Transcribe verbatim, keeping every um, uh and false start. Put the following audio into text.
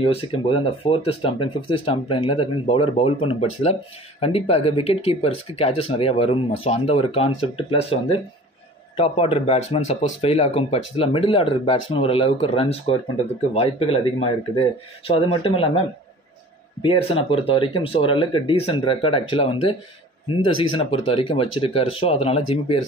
யோசிக்கும் போது அந்த fourth stump line, fifth stump லைனில் that means bowler Pavul பண்ணும் பட்சத்தில் கண்டிப்பாக விக்கெட் கீப்பர்ஸ்க்கு கேச்சஸ் நிறையா வரும். ஸோ அந்த ஒரு கான்செப்ட் ப்ளஸ் வந்து top order batsman suppose fail ஆகும் பட்சத்தில் middle order batsman ஓரளவுக்கு ரன் ஸ்கோர் பண்ணுறதுக்கு வாய்ப்புகள் அதிகமாக இருக்குது. ஸோ அது மட்டும் இல்லாமல் பியர்சனை பொறுத்த வரைக்கும் ஸோ ஓரளவுக்கு டீசென்ட் ரெக்கார்ட் ஆக்சுவலாக வந்து இந்த சீசனை பொறுத்த வரைக்கும் வச்சிருக்காரு. ஸோ அதனால் ஜிம்மி பியர்சன்.